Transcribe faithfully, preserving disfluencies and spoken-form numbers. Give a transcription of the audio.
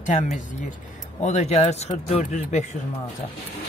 Təmizləyir. O da gəlir çıxır dörd yüz beş yüz manata.